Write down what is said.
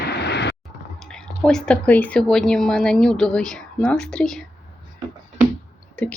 Ось такий сьогодні в мене нюдовий настрій.